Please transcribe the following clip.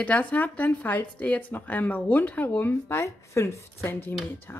Wenn ihr das habt, dann falzt ihr jetzt noch einmal rundherum bei 5 cm.